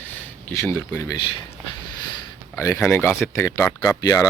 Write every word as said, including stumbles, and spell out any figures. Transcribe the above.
কি সুন্দর পরিবেশ। আর এখানে গাছের থেকে টাটকা পেয়ারা।